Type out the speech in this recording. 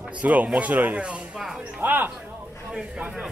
すごい面白いです。